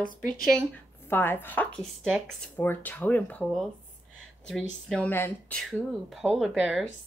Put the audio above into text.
Breeching, 5 hockey sticks, 4 totem poles, 3 snowmen, 2 polar bears.